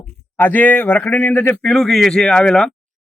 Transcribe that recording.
આજે વરખડીની અંદર જે પીળું કહીએ છીએ આવેલા.